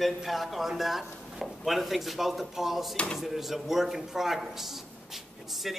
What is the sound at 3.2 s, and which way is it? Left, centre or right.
A man's voice, centre.